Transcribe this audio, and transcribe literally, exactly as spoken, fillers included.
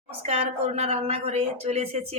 নমস্কার, করুণা রান্নাঘরে চলে এসেছি।